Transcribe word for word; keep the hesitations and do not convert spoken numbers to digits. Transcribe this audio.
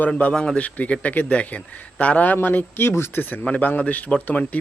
করেন বা বাংলাদেশ ক্রিকেটটাকে দেখেন, তারা মানে কি বুঝতেছেন, মানে বাংলাদেশ বর্তমান টিম।